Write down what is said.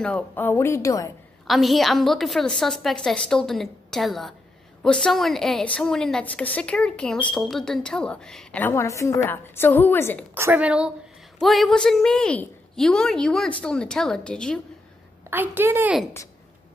No, what are you doing? I'm here. I'm looking for the suspects that stole the Nutella. Well, someone in that security camera stole the Nutella, and I want to figure out. So who is it? Criminal? Well, it wasn't me. You weren't stole Nutella, did you? I didn't.